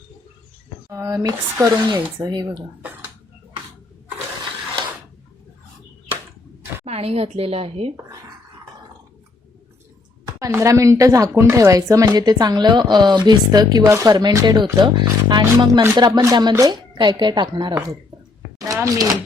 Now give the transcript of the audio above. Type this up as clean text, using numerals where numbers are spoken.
Mix करून घ्यायचं. हे बघा, पाणी घातलेलं आहे. 15 मिनटं झाकून ठेवायचं, म्हणजे ते चांगलं भिजतं किंवा फर्मेंटेड होतं. आणि मग नंतर आपण त्यामध्ये काय काय टाकणार आहोत. मिरची.